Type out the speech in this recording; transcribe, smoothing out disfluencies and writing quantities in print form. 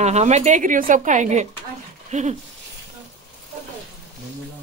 हाँ, मैं देख रही हूँ, सब खाएंगे।